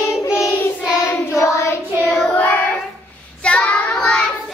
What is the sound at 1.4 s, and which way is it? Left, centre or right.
Child singing, left.